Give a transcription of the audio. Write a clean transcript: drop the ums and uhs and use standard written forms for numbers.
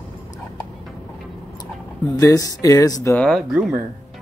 This is the groomer.